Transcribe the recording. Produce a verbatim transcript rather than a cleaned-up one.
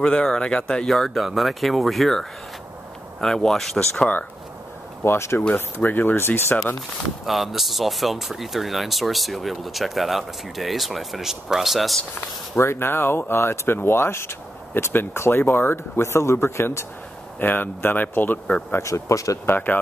Over there, and I got that yard done. Then I came over here and I washed this car. Washed it with regular Z seven. Um, this is all filmed for E thirty-nine Source, so you'll be able to check that out in a few days when I finish the process. Right now, uh, it's been washed, it's been clay barred with the lubricant, and then I pulled it, or actually pushed it back out.